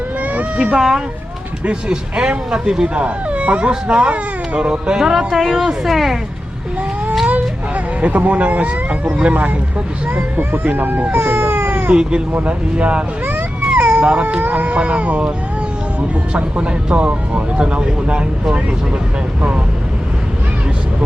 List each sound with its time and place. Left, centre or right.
0.2 s cat: right
0.8 s speech: centre
1.6 s speech: centre
8.0 s speech: right
11.9 s speech: centre